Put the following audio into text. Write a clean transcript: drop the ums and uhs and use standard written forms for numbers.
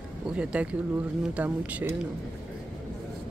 Hoje até que o Louvre não tá muito cheio, não.